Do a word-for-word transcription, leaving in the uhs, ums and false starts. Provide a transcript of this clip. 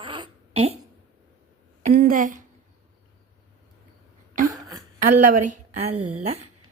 ഏ, എന്താ? അല്ല പറ, അല്ല.